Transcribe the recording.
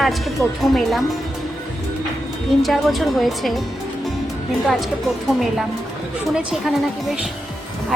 আজকে প্রথম এলাম, 3-4 বছর হয়েছে, কিন্তু আজকে প্রথম এলাম। শুনেছি এখানে নাকি বেশ।